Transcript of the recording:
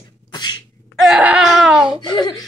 Ow!